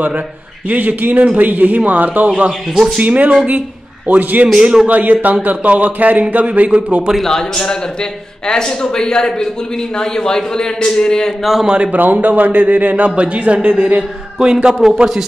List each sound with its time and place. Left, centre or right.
0.7 s a man's voice: right
4.6 s a man's voice: centre
4.8 s a man's voice: right
7.2 s speech: centre
11.4 s a man's voice: centre
11.7 s a man's voice: right